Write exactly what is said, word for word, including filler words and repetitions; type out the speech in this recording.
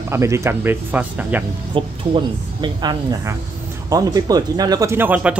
American breakfast นะอย่างครบถ้วนไม่อั้นนะฮะอ๋อหนูไปเปิดที่นั่นแล้วก็ที่นครปฐ